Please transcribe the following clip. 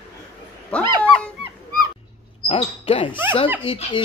Bye. Okay, so it